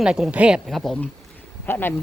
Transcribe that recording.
ในกรุงเทพนะครับผม พระใน